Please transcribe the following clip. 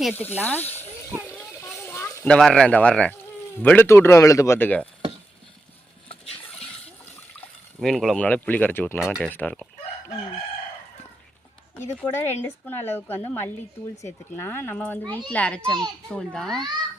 சேர்த்துக்கலாம். இந்த வர்றேன், இந்த வர்றேன். வெளுத்து விட்ருவேன், வெளுத்து பார்த்துக்க. மீன் குழம்புனாலே புளி கரைச்சி ஊற்றினா தான் டேஸ்ட்டாக இருக்கும். இது கூட 2 ஸ்பூன் அளவுக்கு வந்து மல்லித்தூள் சேர்த்துக்கலாம். நம்ம வந்து வீட்டில் அரைச்ச தூள் தான்.